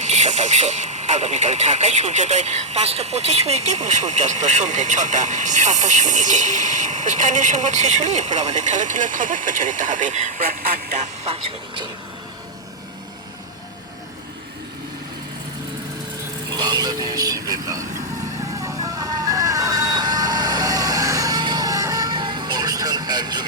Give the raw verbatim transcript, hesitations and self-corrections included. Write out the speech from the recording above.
শতাংশ। আগামীকাল ঢাকায় সূর্যোদয় পাঁচটা পঁচিশ মিনিটে এবং সূর্যাস্ত সন্ধ্যে ছটা সাতাশ মিনিটে। স্থানীয় সংবাদ শেষ হলে এরপর আমাদের খেলাধুলার খবর প্রচারিত হবে রাত আটটা পাঁচ মিনিটে। বাংলাদেশ বেতার অনুষ্ঠান একযোগে।